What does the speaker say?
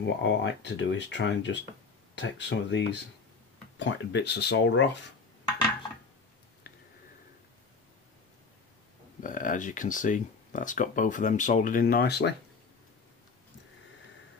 What I like to do is try and just take some of these pointed bits of solder off. But as you can see, that's got both of them soldered in nicely.